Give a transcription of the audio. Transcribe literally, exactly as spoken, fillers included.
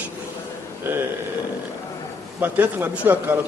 Bathéâtre na biso ya kala.